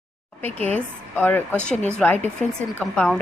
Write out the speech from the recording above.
Topic is or question is, write difference in compound.